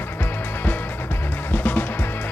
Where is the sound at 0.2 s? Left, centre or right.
Left.